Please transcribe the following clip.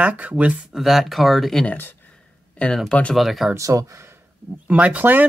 With that card in it, and then a bunch of other cards. So my plan